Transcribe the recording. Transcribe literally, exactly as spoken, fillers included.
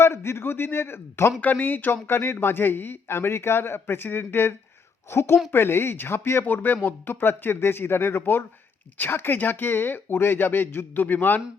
দীর্ঘদিনের ধমকানি চমকানির মাঝেই আমেরিকার প্রেসিডেন্টের হুকুম পেলেই ঝাঁপিয়ে পড়বে মধ্যপ্রাচ্যের দেশ ইরানের ওপর, ঝাঁকে ঝাঁকে উড়ে যাবে যুদ্ধ বিমান।